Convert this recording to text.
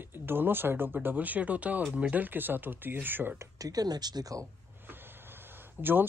दोनों साइडों पे डबल शेड होता है और मिडल के साथ होती है शर्ट, ठीक है। नेक्स्ट दिखाओ। जोन।